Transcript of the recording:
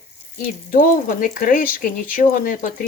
І довго, не кришки, нічого не потрібно.